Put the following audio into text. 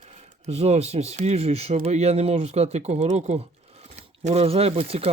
Зовсім свіжий, щоб я не можу сказати, якого року урожай, бо цікаво.